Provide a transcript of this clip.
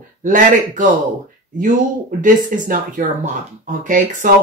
Let it go. This is not your mom, okay? So